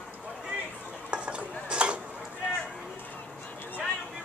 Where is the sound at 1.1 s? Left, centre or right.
Right.